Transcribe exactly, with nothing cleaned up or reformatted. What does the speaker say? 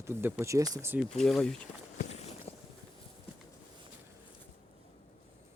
Тут де почистив, собі пливають.